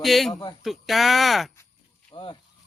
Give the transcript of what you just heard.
จริง ตุจ้า ไป